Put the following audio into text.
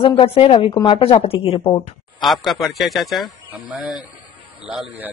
आजमगढ़ से रवि कुमार प्रजापति की रिपोर्ट। आपका परिचय चाचा? मैं लाल बिहारी।